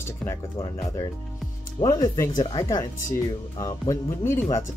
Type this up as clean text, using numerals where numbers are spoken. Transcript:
To connect with one another. And one of the things that I got into when meeting lots of